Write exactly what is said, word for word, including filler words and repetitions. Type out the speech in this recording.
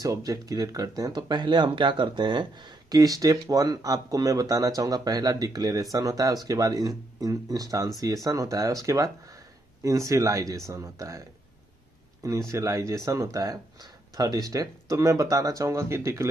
Object create करते हैं। तो पहले हम क्या करते हैं कि स्टेप वन आपको मैं बताना चाहूँगा, पहला डिक्लेरेशन होता है, उसके बाद इंस्टांशिएशन होता है, उसके बाद इनिशियलाइजेशन होता है, इनिशियलाइजेशन होता है थर्ड स्टेप। तो मैं बताना चाहूँगा कि डिक्लेरेशन।